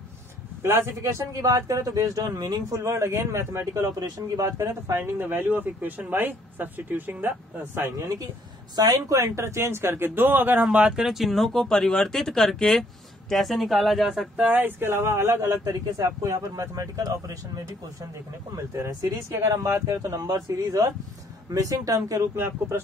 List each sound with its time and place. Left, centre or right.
0.6 s speech: right
1.3 s speech: right
2.7 s speech: right
8.7 s speech: right
10.6 s speech: centre
14.3 s speech: right
22.3 s speech: right